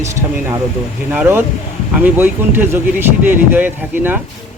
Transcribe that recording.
তিষ্ঠামি নারদ। হে নারদ, আমি বৈকুণ্ঠে যোগী ঋষিদের হৃদয়ে থাকি না।